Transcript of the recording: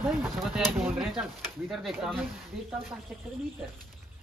भाई सुबह ढूंढ रहे हैं, चल भीतर देखता हूँ मैं। देखता हूँ चेक कर भीतर।